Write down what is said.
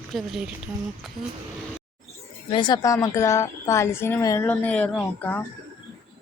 ഇവിടെ ഇരിക്കട്ടെ നമുക്ക്. ഗൈസ്, അപ്പം നമുക്കിതാ പാലസിന് മേളിലൊന്ന് കയറി നോക്കാം.